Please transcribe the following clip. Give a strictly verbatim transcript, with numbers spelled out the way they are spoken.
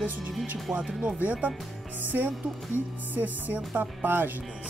Preço de vinte e quatro reais e noventa centavos, cento e sessenta páginas.